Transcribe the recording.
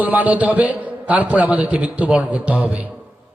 মুসলমান হতে হবে, তারপরে আমাদেরকে মৃত্যুবরণ করতে হবে।